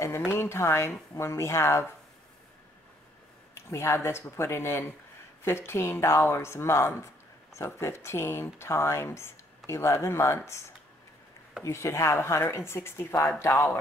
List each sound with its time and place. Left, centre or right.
0.0 s a sound: left
0.3 s speech: left
3.7 s speech: left
11.6 s speech: left